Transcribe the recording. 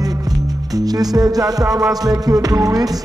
She said, Jah Thomas make you do it.